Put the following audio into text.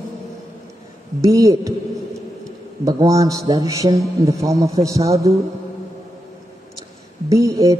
Be it Bhagwan's darshan in the form of a sadhu, be it